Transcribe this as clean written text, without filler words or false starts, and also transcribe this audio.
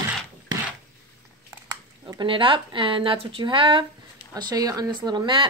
Open it up, and that's what you have. I'll show you on this little mat.